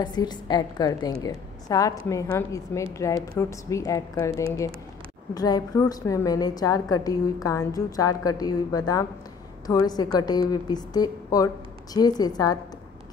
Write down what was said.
Seeds add कर देंगे। साथ में हम इसमें ड्राई फ्रूट्स भी ऐड कर देंगे। ड्राई फ्रूट्स में मैंने 4 कटी हुई काजू, 4 कटी हुई बादाम, थोड़े से कटे हुए पिस्ते और 6 से 7।